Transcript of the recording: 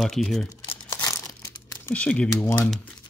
Lucky here. They should give you one.